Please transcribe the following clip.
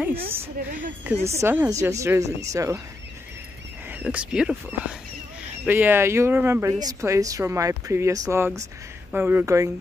Nice, because the sun has just risen, so it looks beautiful. But yeah, you'll remember this place from my previous vlogs when we were going.